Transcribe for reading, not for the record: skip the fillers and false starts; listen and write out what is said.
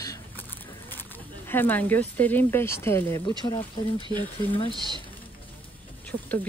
Hemen göstereyim, 5 TL bu çorapların fiyatıymış. Çok da